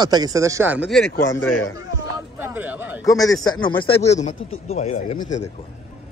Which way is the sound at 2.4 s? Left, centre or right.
Centre.